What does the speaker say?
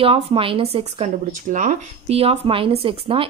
Of minus X கண்டுபிடிச்சிக்கலாம். P of minus X தான்.